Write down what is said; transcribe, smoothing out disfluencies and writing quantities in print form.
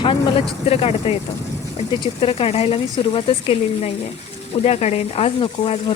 छान मला चित्र काढता येतं, पण ते चित्र काढायला मी सुरुवातच केलेली नाही आहे. उद्या काढेन, आज नको, आज.